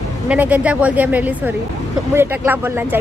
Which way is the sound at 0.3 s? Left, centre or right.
Centre.